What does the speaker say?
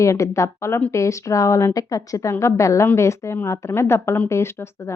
దప్పలం taste రావాలంటే ఖచ్చితంగా బెల్లం వేస్తే మాత్రమే దప్పలం టేస్ట్ వస్తుంది.